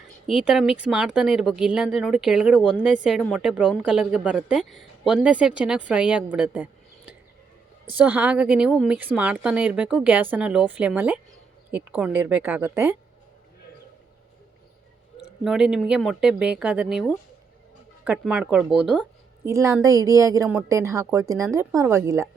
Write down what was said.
ಈ ಥರ ಮಿಕ್ಸ್ ಮಾಡ್ತಾನೆ ಇರ್ಬೇಕು, ಇಲ್ಲಾಂದರೆ ನೋಡಿ ಕೆಳಗಡೆ ಒಂದೇ ಸೈಡು ಮೊಟ್ಟೆ ಬ್ರೌನ್ ಕಲರ್ಗೆ ಬರುತ್ತೆ, ಒಂದೇ ಸೈಡ್ ಚೆನ್ನಾಗಿ ಫ್ರೈ ಆಗಿಬಿಡುತ್ತೆ. ಸೊ ಹಾಗಾಗಿ ನೀವು ಮಿಕ್ಸ್ ಮಾಡ್ತಾನೆ ಇರಬೇಕು, ಗ್ಯಾಸನ್ನು ಲೋ ಫ್ಲೇಮಲ್ಲೇ ಇಟ್ಕೊಂಡಿರಬೇಕಾಗತ್ತೆ. ನೋಡಿ, ನಿಮಗೆ ಮೊಟ್ಟೆ ಬೇಕಾದರೆ ನೀವು ಕಟ್ ಮಾಡ್ಕೊಳ್ಬೋದು, ಇಲ್ಲಾಂದರೆ ಇಡಿಯಾಗಿರೋ ಮೊಟ್ಟೆನ ಹಾಕ್ಕೊಳ್ತೀನಿ ಅಂದರೆ ಪರವಾಗಿಲ್ಲ.